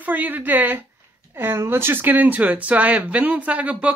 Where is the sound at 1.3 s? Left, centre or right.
Right.